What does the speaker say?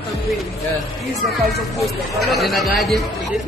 Campaign. Yeah. Hizo kazo posta. Inakaaje?